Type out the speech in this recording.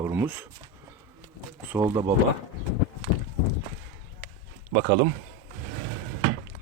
Yavrumuz. Solda baba. Bakalım.